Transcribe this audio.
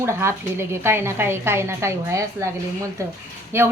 Half हे लगे काय ना काय काय ना काय व्हायच लागले. मला तर.